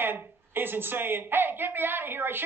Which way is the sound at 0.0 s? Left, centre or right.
Right.